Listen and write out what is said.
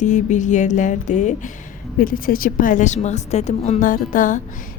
Bir yerlərdir. Belə çəkib paylaşmaq istədim onları da.